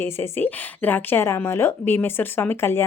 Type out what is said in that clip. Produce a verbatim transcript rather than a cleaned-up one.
చేసేసి ద్రాక్షారామలో భీమేశ్వర స్వామి కళ్యాణం.